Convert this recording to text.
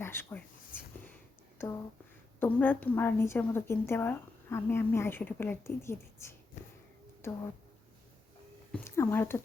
Brush করে নিচ্ছি। তো তোমরা তোমার নিজের মতো কিনতে পারো, আমি আইশ্যাডো প্যালেট দিয়ে দিয়ে দিচ্ছি। তো আমারও তো।